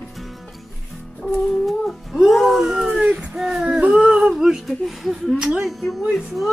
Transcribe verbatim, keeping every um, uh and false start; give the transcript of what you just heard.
Ой, бабушка, мой ты мой.